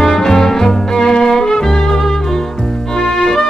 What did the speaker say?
(no speech)